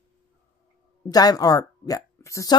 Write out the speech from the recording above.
Diamond, or yeah,